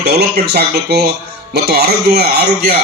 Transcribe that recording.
Developments ಆಗಬೇಕು ಮತ್ತು ಆರೋಗ್ಯ.